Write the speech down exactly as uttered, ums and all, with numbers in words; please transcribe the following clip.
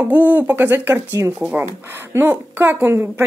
Могу показать картинку вам. Но как он